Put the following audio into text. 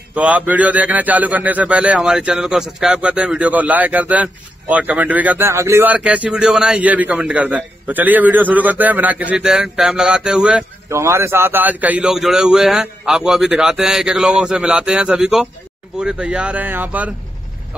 तो आप वीडियो देखना चालू करने से पहले हमारे चैनल को सब्सक्राइब करते हैं, वीडियो को लाइक करते हैं और कमेंट भी करते हैं। अगली बार कैसी वीडियो बनाएं ये भी कमेंट करते हैं। तो चलिए वीडियो शुरू करते हैं बिना किसी टाइम लगाते हुए। तो हमारे साथ आज कई लोग जुड़े हुए हैं, आपको अभी दिखाते हैं, एक एक लोगों से मिलाते हैं सभी को। पूरी तैयार है यहाँ पर।